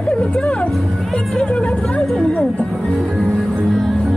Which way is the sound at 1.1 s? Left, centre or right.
Centre.